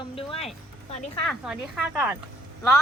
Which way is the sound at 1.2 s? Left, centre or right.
Centre.